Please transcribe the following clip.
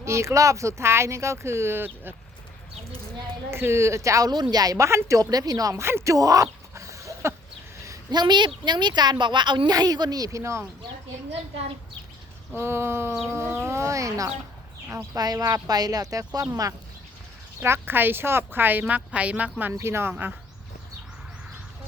อีกรอบสุดท้ายนี่ก็คือ จะเอารุ่นใหญ่บ้านจบเด้อพี่น้องบ้านจบ ยังมีการบอกว่าเอาใหญ่กว่านี้พี่น้อง เดี๋ยวเก็บเงินกัน โอ้ยเนาะเอาไปว่าไปแล้วแต่ความมัก รักใครชอบใครมักไผมักมันพี่น้องอะ